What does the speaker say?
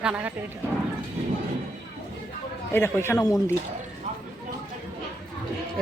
রানাঘাটের এটা। এই দেখো এখানেও মন্দির।